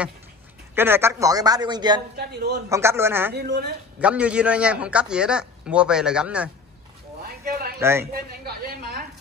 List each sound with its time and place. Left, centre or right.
0.7 s speech: centre
2.1 s a woman's voice: right
2.7 s speech: centre
3.3 s a woman's voice: right
4.0 s a man's voice: centre
7.2 s a sound: right
7.8 s speech: centre
8.1 s a woman's voice: right